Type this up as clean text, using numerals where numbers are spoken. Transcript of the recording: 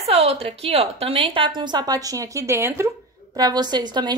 Essa outra aqui, ó, também tá com um sapatinho aqui dentro, pra vocês também.